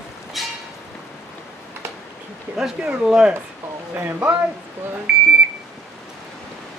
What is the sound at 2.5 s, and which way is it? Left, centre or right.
Speech, centre.